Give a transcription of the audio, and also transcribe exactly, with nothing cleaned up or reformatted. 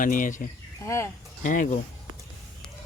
বানিয়েছে। হ্যাঁ। হ্যাঁ গো।